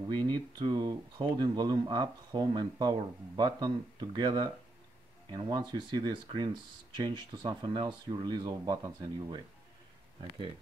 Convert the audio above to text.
We need to hold in volume up, home and power button together, and once you see the screens change to something else, you release all buttons and you wait. Okay.